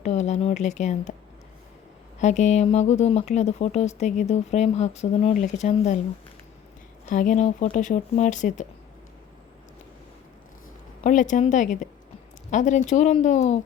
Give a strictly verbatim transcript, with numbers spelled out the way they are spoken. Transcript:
ಎಲ್ಲ ನೋಡಲಿಕ್ಕೆ ಅಂತ. ಹಾಗೆ ಮಗುದು ಮಕ್ಕಳದ್ದು ಫೋಟೋಸ್ ತೆಗೆದು ಫ್ರೇಮ್ ಹಾಕಿಸೋದು ನೋಡಲಿಕ್ಕೆ ಚೆಂದ ಅಲ್ವ? ಹಾಗೆ ನಾವು ಫೋಟೋ ಶೂಟ್ ಮಾಡಿಸಿದ್ದು. ಒಳ್ಳೆ ಚೆಂದಾಗಿದೆ. ಆದರೆ ಚೂರೊಂದು.